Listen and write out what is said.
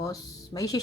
May.